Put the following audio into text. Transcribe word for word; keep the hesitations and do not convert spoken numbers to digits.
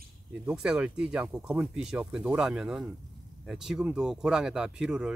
이 녹색을 띠지 않고 검은빛이 없고 노라면은 지금도 고랑에다 비료를.